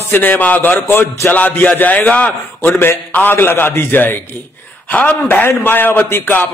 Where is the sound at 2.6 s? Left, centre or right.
Left.